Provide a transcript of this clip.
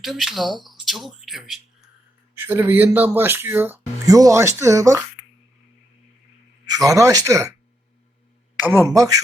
Yüklemiş la. Çabuk yüklemiş. Şöyle bir yeniden başlıyor. Yo, açtı bak. Şu an açtı. Tamam bak.